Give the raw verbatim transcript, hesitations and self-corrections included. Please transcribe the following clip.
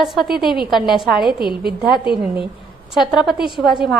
सरस्वती देवी कन्या शाळेतील विद्यार्थिनींनी छत्रपती शिवाजी.